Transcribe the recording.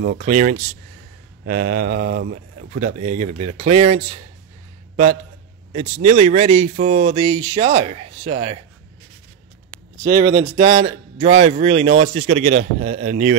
More clearance. Put up there, give it a bit of clearance. But it's nearly ready for the show. So everything's done. It drove really nice. Just got to get a new